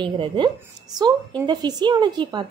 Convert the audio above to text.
அப்படிங்கிறது. ஸோ இந்த ஃபிசியாலஜி.